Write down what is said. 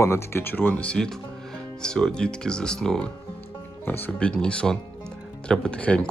На таке червоне світло. Все, дітки заснули. У нас обідній сон. Треба тихенько.